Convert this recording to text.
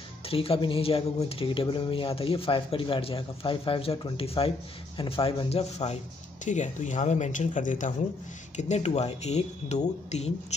3 का भी नहीं जाएगा क्योंकि 3 के टेबल में भी नहीं आता, ये 5 का डिवाइड जाएगा। 5 5 ज़ा 25 एंड 5 1 ज़ा 5, ठीक है। तो यहाँ मैं मेंशन कर देता हूँ कितने 2 आए, 1 2 3।